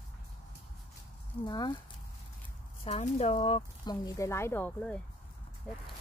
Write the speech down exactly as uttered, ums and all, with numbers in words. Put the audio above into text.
นะ สามดอก มองนี้ได้หลายดอกเลย